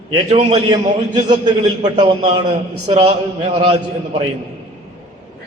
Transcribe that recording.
ഏറ്റവും വലിയ മുഅ്ജിസത്തുകളിൽപ്പെട്ട ഒന്നാണ് ഇസ്രാ മിഅ്റാജ് എന്ന് പറയുന്നത്.